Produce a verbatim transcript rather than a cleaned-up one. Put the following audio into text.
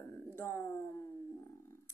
Dans,